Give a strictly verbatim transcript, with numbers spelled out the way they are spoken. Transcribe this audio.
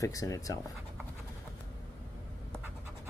Fixing itself.